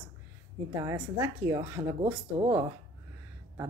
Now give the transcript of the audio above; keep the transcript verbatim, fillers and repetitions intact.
Então, essa daqui, ó, ela gostou, ó. Tá.